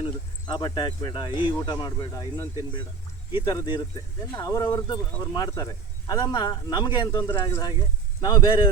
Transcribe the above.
ಆ ಬಟ್ಟೆ ಹಾಕಬೇಡ, ಈ ಊಟ ಮಾಡಬೇಡ, ಇನ್ನೊಂದು ತಿನ್ನಬೇಡ, ಈ ಥರದ್ದು ಇರುತ್ತೆ. ಅದೆಲ್ಲ ಅವರವ್ರದ್ದು ಅವ್ರು ಮಾಡ್ತಾರೆ. ಅದನ್ನು ನಮಗೇನು ತೊಂದರೆ ಆಗದ ಹಾಗೆ ನಾವು ಬೇರೆ.